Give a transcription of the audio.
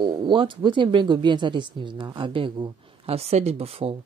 What bring Obi enter this news now? I beg you. I've said it before.